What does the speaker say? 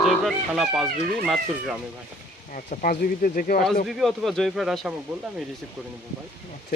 জয়পুরহাট থানা 5 বিবি মাতপুর গ্রামে ভাই। আচ্ছা, 5 বিবিতে যে কেউ আসলে 5 বিবি অথবা জয়পুরহাট আসে আমাকে বললে আমি রিসিভ করে নেবো ভাই। আচ্ছা।